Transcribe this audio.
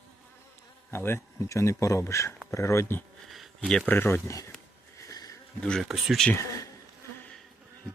Але нічого не поробиш. Природні є природні. Дуже косючі.